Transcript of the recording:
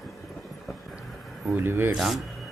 ഉലുവ ഇടാം.